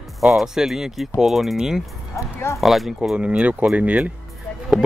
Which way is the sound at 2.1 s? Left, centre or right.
Left.